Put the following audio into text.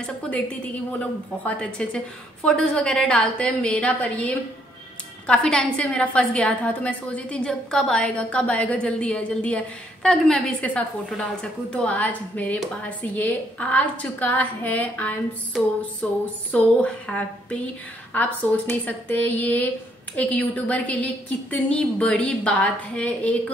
सबको देखती थी कि वो लोग बहुत अच्छे अच्छे फ़ोटोज़ वगैरह डालते हैं, मेरा पर ये काफ़ी टाइम से मेरा फंस गया था। तो मैं सोच रही थी जब कब आएगा कब आएगा, जल्दी आए जल्दी आए, ताकि मैं भी इसके साथ फ़ोटो डाल सकूँ। तो आज मेरे पास ये आ चुका है। I am so so so happy. आप सोच नहीं सकते ये एक यूट्यूबर के लिए कितनी बड़ी बात है। एक